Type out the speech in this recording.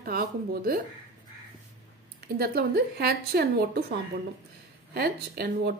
ஆகும்போது இந்த இடத்துல வந்து HNO2 form பண்ணும். HNO.